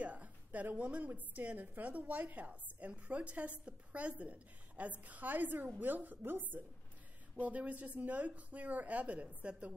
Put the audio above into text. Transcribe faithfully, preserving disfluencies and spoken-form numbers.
That a woman would stand in front of the White House and protest the president as Kaiser Wil- Wilson, well, there was just no clearer evidence that the